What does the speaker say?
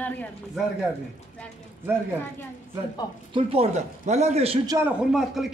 Zargarlik. Zargar. Tulporda. Mana shunchalik hurmat qilib.